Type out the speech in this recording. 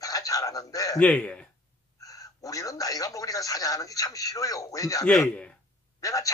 다 잘하는데 예, 예. 우리는 나이가 먹으니까 사냥하는 게 참 싫어요. 왜냐하면 예, 예. 내가.